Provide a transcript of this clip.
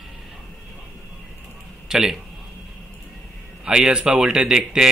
चलिए आइए इस पर वोल्टेज देखते हैं।